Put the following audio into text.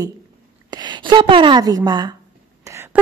Για παράδειγμα,